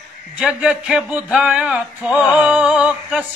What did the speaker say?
جڳ کي ٻڌايان ٿو.